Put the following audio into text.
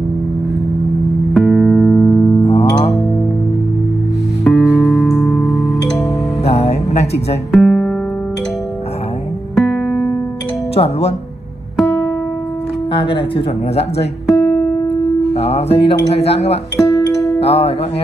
Đó. Đấy, mình đang chỉnh dây. Đấy. Chuẩn luôn. À, cái này chưa chuẩn là giãn dây. Đó, dây ni lông hay giãn các bạn. Rồi các bạn nghe.